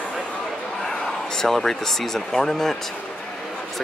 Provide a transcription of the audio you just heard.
Celebrate the season ornament. It's